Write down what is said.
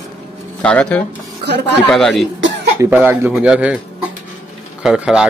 का कथे? पीपर राड़ी। पीपर राड़ी ल भूंजत हे। खरखरा।